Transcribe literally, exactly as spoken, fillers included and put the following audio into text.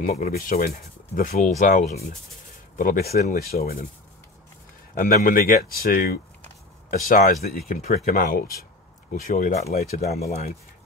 I'm not gonna be sowing the full thousand, but I'll be thinly sowing them. And then when they get to a size that you can prick them out, we'll show you that later down the line.